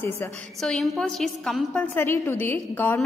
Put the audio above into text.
So impost is compulsory to the government.